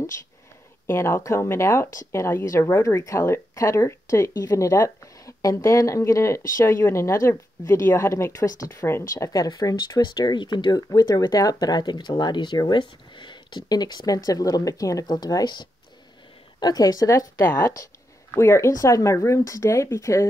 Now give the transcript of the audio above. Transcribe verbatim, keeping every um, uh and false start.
And I'll comb it out, and I'll use a rotary color cutter to even it up. And then I'm gonna show you in another video how to make twisted fringe. I've got a fringe twister. You can do it with or without, but I think it's a lot easier with. It's an inexpensive little mechanical device. Okay, so that's that. We are inside my room today because